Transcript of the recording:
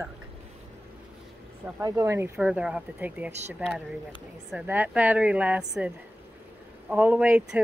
So if I go any further, I'll have to take the extra battery with me. So that battery lasted all the way to